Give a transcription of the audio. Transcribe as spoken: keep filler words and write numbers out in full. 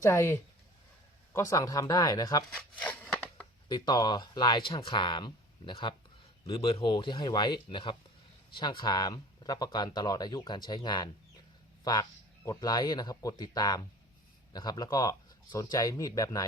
ใจ ก็สั่งทำได้นะครับ ติดต่อไลน์ช่างขามนะครับ หรือเบอร์โทรที่ให้ไว้นะครับ ช่างขามรับประกันตลอดอายุการใช้งาน ฝากกดไลค์นะครับ กดติดตาม นะครับ แล้วก็สนใจมีดแบบไหน